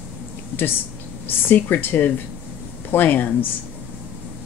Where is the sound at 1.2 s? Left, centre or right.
Left.